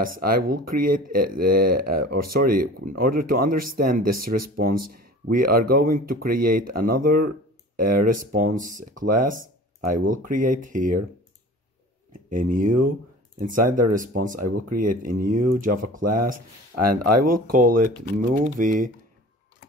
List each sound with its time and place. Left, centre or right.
0.0 s speech: right
12.3 s speech: right
16.7 s speech: right
17.5 s speech: right